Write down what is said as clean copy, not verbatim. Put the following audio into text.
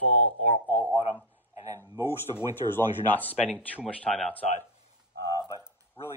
Fall or all autumn, and then most of winter, as long as you're not spending too much time outside. But really.